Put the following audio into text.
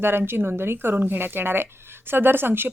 मतदारांची नोंदणी करून घेण्यात येणार आहे. सदर संक्षिप्त.